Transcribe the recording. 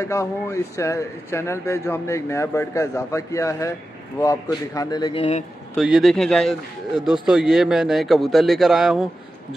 लगा हूँ इस चैनल पे जो हमने एक नया बर्ड का इजाफा किया है वो आपको दिखाने लगे हैं। तो ये देखें जाए दोस्तों, ये मैं नए कबूतर लेकर आया हूँ।